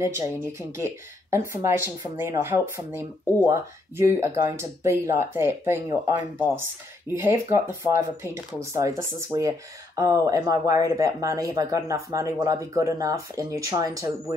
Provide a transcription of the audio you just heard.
Energy, and you can get information from them or help from them, or you are going to be like that, being your own boss. You have got the Five of Pentacles though. This is where, oh, am I worried about money? Have I got enough money? Will I be good enough? And you're trying to work.